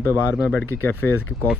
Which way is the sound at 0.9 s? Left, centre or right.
Left.